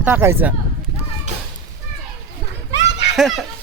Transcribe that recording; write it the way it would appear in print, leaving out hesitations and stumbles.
टाकायचा.